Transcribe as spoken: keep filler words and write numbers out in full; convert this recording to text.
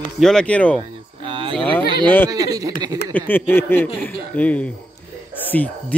Yo la quiero. Ah, Ah. Sí. Si.